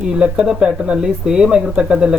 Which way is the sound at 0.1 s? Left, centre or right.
Centre.